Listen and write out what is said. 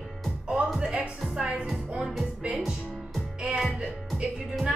All of the exercises on this bench, and if you do not